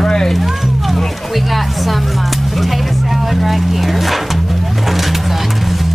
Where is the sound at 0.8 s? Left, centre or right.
Centre.